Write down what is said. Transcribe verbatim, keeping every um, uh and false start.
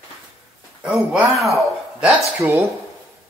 Oh wow, that's cool.